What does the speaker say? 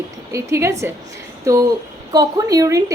এই ঠিক আছে। তো কখন ইউরিন